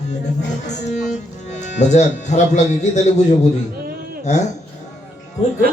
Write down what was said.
বাজান খারাপ লাগে কি তাহলে বুঝে বুঝি। হ্যাঁ। কই কই।